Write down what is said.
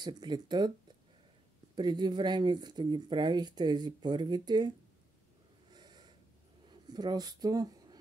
Се плетат. Преди време, като ги правих тези първите, просто.